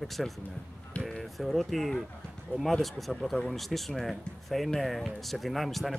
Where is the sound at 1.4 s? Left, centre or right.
Centre.